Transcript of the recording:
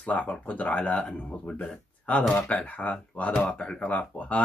والقدرة على النهوض بالبلد. هذا واقع الحال وهذا واقع العراق. وهذا.